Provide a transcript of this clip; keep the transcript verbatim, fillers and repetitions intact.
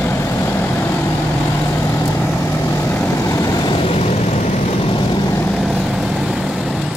(no speech)